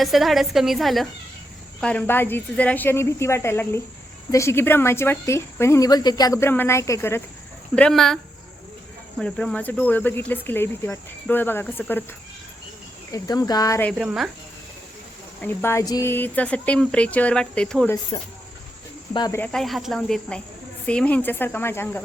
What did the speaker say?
असं धाडस कमी झालं, कारण बाजीचं जराशी आणि भीती वाटायला लागली, जशी की ब्रह्माची वाटते. पण ह्यांनी बोलते की अगं ब्रह्मा नाही काय करत. ब्रह्मा, मला ब्रह्माचं डोळं बघितलंच की लई भीती वाटते. डोळं बघा कसं करतो, एकदम गार आहे ब्रह्मा. आणि बाजीचं असं टेम्परेचर वाटतंय थोडंसं. बाबऱ्या काही हात लावून देत नाही, सेम ह्यांच्यासारखा माझ्या अंगावर.